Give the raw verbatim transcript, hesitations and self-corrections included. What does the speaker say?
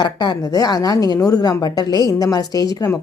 கரெக்டாக இருந்தது. அதனால் நீங்கள் நூறு கிராம் பட்டர்லேயே இந்த மாதிரி ஸ்டேஜுக்கு நம்ம.